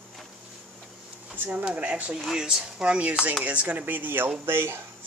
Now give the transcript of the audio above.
See, I'm not going to actually use, what I'm using is going to be the Old Bay.